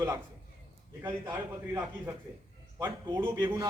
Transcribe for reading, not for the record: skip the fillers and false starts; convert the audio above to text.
લાગશે, એકાદી તાડપત્રી રાખી શકશે, પણ ટોળું ભેગું ના.